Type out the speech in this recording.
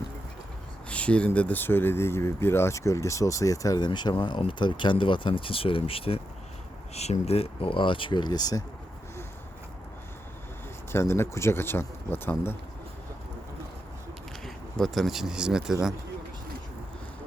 Şiirinde de söylediği gibi bir ağaç gölgesi olsa yeter demiş ama onu tabii kendi vatan için söylemişti. Şimdi o ağaç gölgesi kendine kucak açan vatanda. Vatan için hizmet eden.